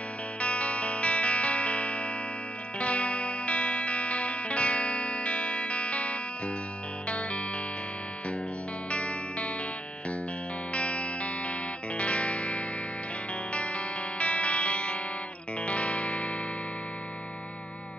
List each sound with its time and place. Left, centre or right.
0.4 s music: left
8.9 s music: left
10.7 s music: left